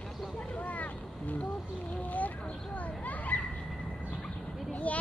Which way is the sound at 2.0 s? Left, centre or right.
Left.